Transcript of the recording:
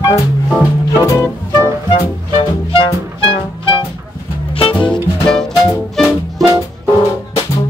(no speech)